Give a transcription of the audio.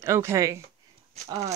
Okay.